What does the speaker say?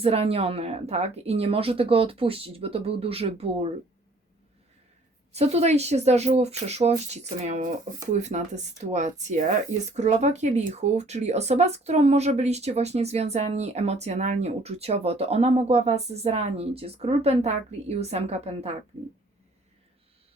Zraniony, tak? I nie może tego odpuścić, bo to był duży ból. Co tutaj się zdarzyło w przeszłości, co miało wpływ na tę sytuację? Jest Królowa Kielichów, czyli osoba, z którą może byliście właśnie związani emocjonalnie, uczuciowo, to ona mogła was zranić. Jest Król Pentakli i Ósemka Pentakli.